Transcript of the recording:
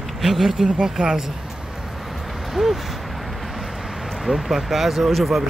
E agora eu tô indo pra casa. Uf. Vamos pra casa. Hoje eu vou abrir.